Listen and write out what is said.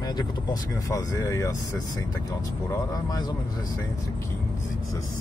A média que eu estou conseguindo fazer aí a 60 km por hora é mais ou menos entre 15 e 16.